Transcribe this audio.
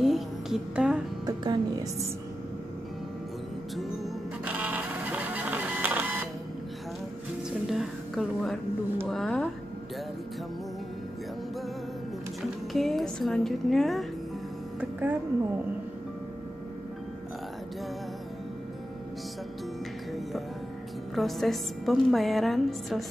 Kita tekan yes. Sudah keluar dua. Oke, selanjutnya tekan no. Proses pembayaran selesai.